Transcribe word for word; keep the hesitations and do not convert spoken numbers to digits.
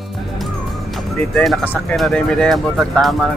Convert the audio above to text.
Update tayo, nakasakay na dahil may dahil butag tama.